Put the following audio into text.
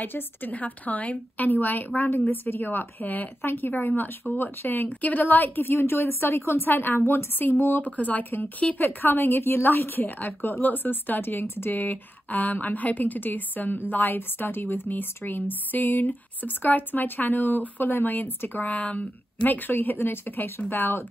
I just didn't have time. Anyway, rounding this video up here. Thank you very much for watching. Give it a like if you enjoy the study content and want to see more, because I can keep it coming if you like it. I've got lots of studying to do. I'm hoping to do some live study with me streams soon. Subscribe to my channel, follow my Instagram, make sure you hit the notification bell.